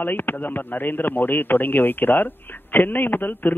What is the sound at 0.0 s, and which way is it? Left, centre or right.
A man's voice, left.